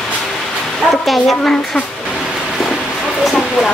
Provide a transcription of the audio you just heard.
ตุ๊กแกเยอะมากค่ะ ซื้อแชมพูแล้ว